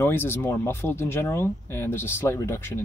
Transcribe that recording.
Noise is more muffled in general, and there's a slight reduction in